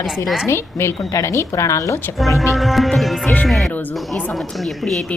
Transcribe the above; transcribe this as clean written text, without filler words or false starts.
రోజునే మేల్కొంటాడని పురాణాల్లో చెప్పబడింది. అంతటి విశేషమైన రోజు ఈ సంవత్సరం ఎప్పుడు ఏ